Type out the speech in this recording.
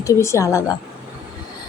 বেশি আলাদা।